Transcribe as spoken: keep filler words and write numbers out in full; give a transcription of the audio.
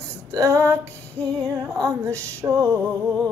Stuck here on the shore.